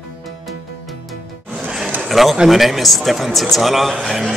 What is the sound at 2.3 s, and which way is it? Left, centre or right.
A man's voice, centre.